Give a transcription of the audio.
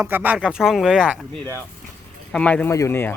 กลับบ้านกลับช่องเลยอ่ะ อยู่นี่แล้ว ทำไมถึงมาอยู่เนี่ย?